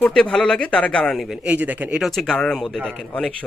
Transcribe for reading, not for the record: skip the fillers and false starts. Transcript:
পড়তে ভালো লাগে তারা গারারা নেবেন। এই যে দেখেন, এটা হচ্ছে গারারার মধ্যে দেখেন অনেক।